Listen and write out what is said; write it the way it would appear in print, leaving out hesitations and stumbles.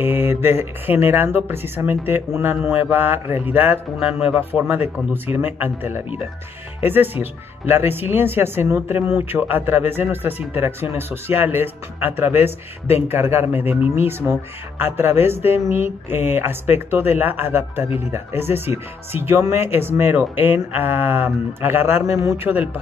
Generando precisamente una nueva realidad, una nueva forma de conducirme ante la vida. Es decir, la resiliencia se nutre mucho a través de nuestras interacciones sociales, a través de encargarme de mí mismo, a través de mi aspecto de la adaptabilidad. Es decir, si yo me esmero en agarrarme mucho del